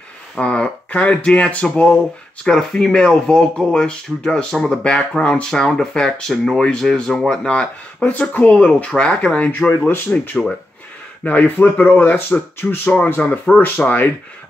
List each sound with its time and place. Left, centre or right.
0.4 s speech: centre
2.4 s speech: centre
7.4 s speech: centre